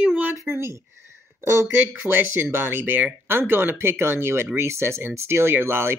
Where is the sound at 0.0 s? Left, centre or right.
Centre.